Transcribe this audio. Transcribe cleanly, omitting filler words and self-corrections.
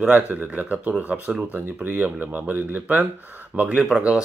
Избиратели, для которых абсолютно неприемлема Марин Ле Пен, могли проголосовать.